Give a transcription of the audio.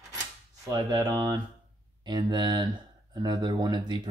Slide that on, and then another one of the